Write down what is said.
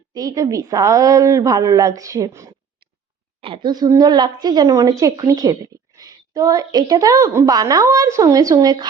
দেখতেই তো বিশাল ভালো লাগছে, এত সুন্দর লাগছে যেন মনে হচ্ছে এক্ষুনি খেয়ে ফেলি। তো এটা তো বানাও আর সঙ্গে সঙ্গে।